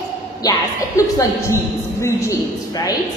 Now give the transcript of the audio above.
Yes, it looks like jeans, blue jeans, right?